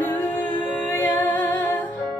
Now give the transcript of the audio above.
Hallelujah.